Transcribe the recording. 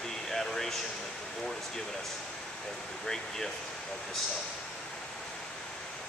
The adoration that the Lord has given us of the great gift of His Son.